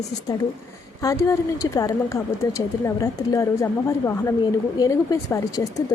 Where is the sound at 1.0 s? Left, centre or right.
Centre.